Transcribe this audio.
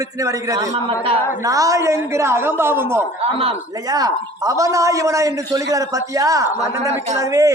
பிரச்சனை வருகிறது. நான் என்கிற அகம்பாவமோ இல்லையா, அவனா இவனா என்று சொல்லுகிறார் பாத்தியா? அண்ணன் தம்பிக்குள்ளாகவே.